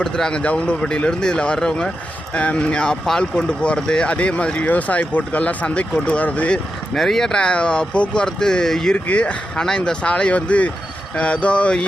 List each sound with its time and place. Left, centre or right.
0.0 s speech: centre
6.9 s speech: centre
9.0 s speech: left